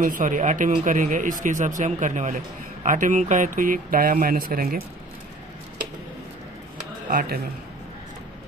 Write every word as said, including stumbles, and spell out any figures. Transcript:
Sorry आठ M M का ring है, इसके हिसाब से हम करने वाले। आठ एम एम का है तो ये डाया माइनस करेंगे आठ एम एम।